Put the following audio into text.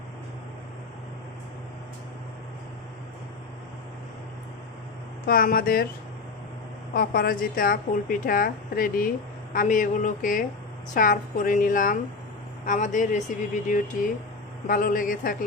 তো আমাদের অপরাজিতা ফুল পিঠা রেডি। আমি এগুলোকে সার্ভ করে নিলাম। আমাদের রেসিপি ভিডিওটি ভালো লেগে থাকলে।